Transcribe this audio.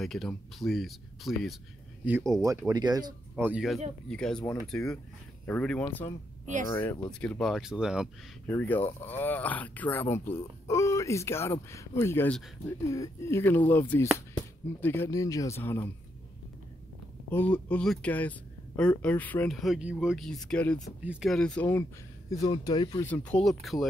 I get them? Please, please. You, oh, what? What do you guys? Oh, you guys want them too? Everybody wants them? Yes. All right, let's get a box of them. Here we go. Oh, grab them, Blue. Oh, he's got them. Oh, you guys, you're gonna love these. They got ninjas on them. Oh, look, guys. Our friend Huggy Wuggy's got his own diapers and pull-up collection.